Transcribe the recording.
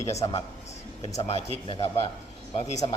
จะสมัครเป็นสมาชิกนะครับว่าบางทีสมัคร